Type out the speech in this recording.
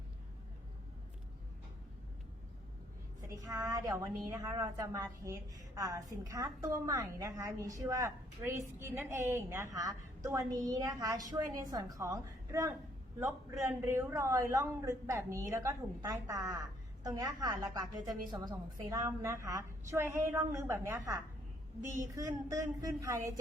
สวัสดีค่ะ เดี๋ยววันนี้นะคะเราจะมา test สินค้าตัวใหม่นะคะ มีชื่อว่า Reskin นั่นเองนะคะ ตัวนี้นะคะช่วยในส่วนของเรื่องลบเลือนริ้วรอยร่องลึกแบบนี้แล้วก็ถุงใต้ตา ตรงเนี้ยค่ะหลักๆเลยจะมีส่วนผสมของเซรั่มนะคะ ช่วยให้ร่องลึกแบบเนี้ยค่ะ ดีขึ้นตื้นขึ้นภายใน